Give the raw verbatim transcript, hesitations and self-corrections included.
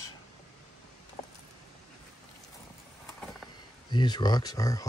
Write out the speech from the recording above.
These rocks are hot.